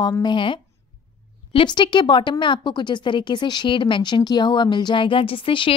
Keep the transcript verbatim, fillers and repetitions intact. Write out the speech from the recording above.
में है। लिपस्टिक के बॉटम में आपको कुछ इस तरीके से शेड मेंशन किया हुआ मिल जाएगा, जिससे शेड।